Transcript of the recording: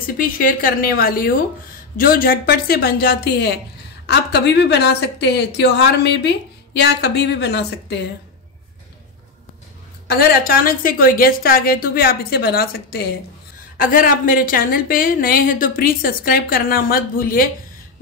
Recipe share करने वाली हूँ जो झटपट से बन जाती है। आप कभी भी बना सकते हैं, त्योहार में भी या कभी भी बना सकते हैं। अगर अचानक से कोई गेस्ट आ गए तो भी आप इसे बना सकते हैं। अगर आप मेरे चैनल पे नए हैं तो प्लीज़ सब्सक्राइब करना मत भूलिए।